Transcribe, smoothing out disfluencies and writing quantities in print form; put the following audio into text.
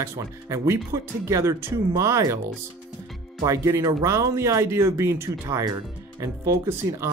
Next one. And we put together 2 miles by getting around the idea of being too tired and focusing on.